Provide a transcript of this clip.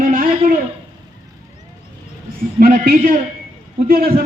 నాయకుడు మన టీచర్ ఉద్యోగ.